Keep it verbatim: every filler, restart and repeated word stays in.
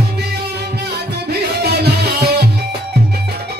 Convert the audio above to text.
तुम ही हो अल्लाह, तुम ही हो मौला।